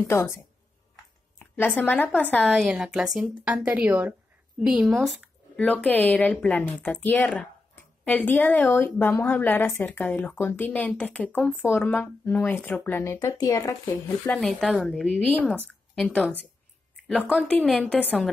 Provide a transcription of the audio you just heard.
Entonces, la semana pasada y en la clase anterior vimos lo que era el planeta Tierra. El día de hoy vamos a hablar acerca de los continentes que conforman nuestro planeta Tierra, que es el planeta donde vivimos. Entonces, los continentes son